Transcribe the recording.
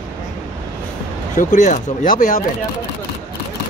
शुक्रिया। यहाँ पे, यहाँ पे।